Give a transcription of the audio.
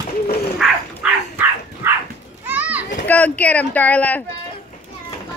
Go get him, Darla.